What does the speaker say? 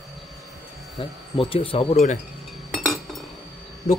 Đấy, 1,6 triệu một đôi này. Đúc.